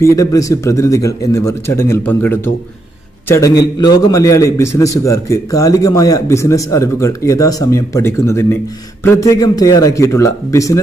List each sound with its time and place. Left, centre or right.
0.0 s a man's voice: centre